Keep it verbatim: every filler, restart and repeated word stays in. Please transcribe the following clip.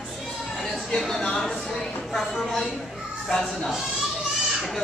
And it's given anonymously, preferably, that's enough. Because